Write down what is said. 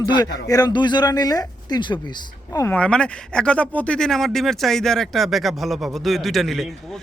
এরকম দুই জোড়া নিলে 300 পিস। ও মানে এক কথা প্রতিদিন আমার ডিমের চাহিদার একটা ব্যাকআপ ভালো পাবো দুইটা নিলে।